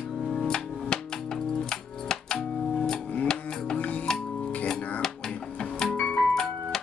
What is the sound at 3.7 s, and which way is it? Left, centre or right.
Music, left.